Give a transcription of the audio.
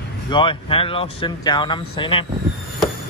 Rồi, hello, xin chào năm sĩ anh em.